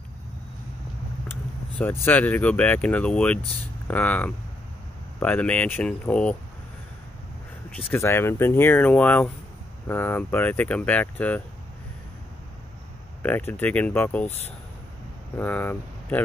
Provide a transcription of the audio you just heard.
So I decided to go back into the woods by the mansion hole, just because I haven't been here in a while. But I think I'm back to digging buckles. Haven't